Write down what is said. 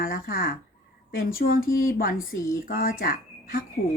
แล้วค่ะ เป็นช่วงที่บอนสีก็จะพักหู